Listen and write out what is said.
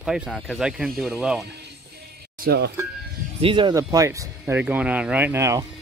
Pipes on because I couldn't do it alone. So these are the pipes that are going on right now.